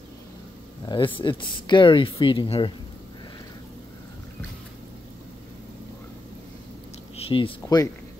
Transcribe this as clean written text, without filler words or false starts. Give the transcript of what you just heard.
It's scary feeding her. She's quick.